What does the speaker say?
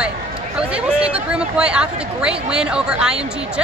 I was able to speak with Bru McCoy after the great win over IMG just